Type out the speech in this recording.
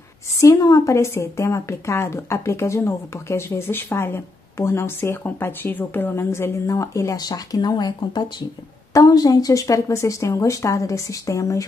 Se não aparecer tema aplicado, aplica de novo, porque às vezes falha, por não ser compatível, pelo menos ele achar que não é compatível. Então, gente, eu espero que vocês tenham gostado desses temas.